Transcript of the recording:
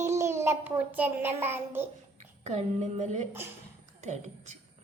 പൂച്ചെന്നെ മാന്തി. കണ്ണുമ്മല് തടിച്ചു.